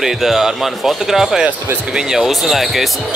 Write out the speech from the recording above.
Ar mani fotografējās, tāpēc, ka viņi jau uzzināja, ka es